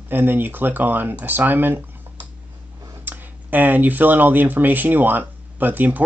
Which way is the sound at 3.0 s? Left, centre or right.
Right.